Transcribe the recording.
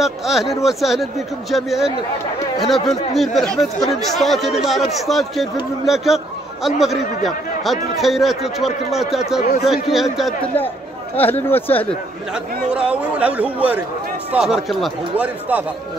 أهلا وسهلا بكم جميعا هنا في الاثنين بن حمد قريب سطات، اللي ما عرف سطات كاين في المملكة المغربية. هاد الخيرات تبارك الله تاع الفاكهة تاع الدلاع. أهلا وسهلا. من عند النوراوي والهواري مصطفى. تبارك الله. هواري مصطفى.